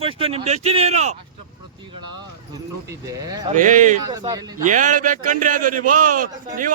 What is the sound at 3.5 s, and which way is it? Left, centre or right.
Speech, right.